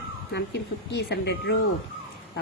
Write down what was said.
น้ำจิ้มสุกี้สำเร็จรูป